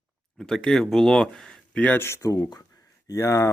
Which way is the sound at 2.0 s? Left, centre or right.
Left.